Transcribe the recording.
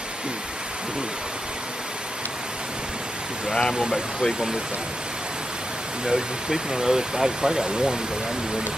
He said, I'm going back to sleep on this side. You know, he's been sleeping on the other side. It probably got warm. He's like, I'm going to